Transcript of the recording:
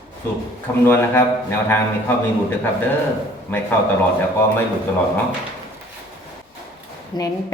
สูตรคำนวณนะครับ แนวทางมีเข้ามีหลุดนะครับ เด้อไม่เข้าตลอดแล้วก็ไม่หลุดตลอดเนาะ เน้น